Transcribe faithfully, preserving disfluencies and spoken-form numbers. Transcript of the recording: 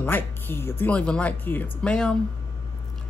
Like kids. You don't even like kids. Ma'am,